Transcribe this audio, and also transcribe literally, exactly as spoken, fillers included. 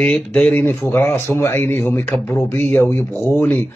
دايريني فوق راسهم وعينيهم، يكبروا بيا ويبغوني.